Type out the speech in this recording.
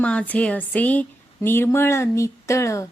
माझे असे निर्मळ नितळ.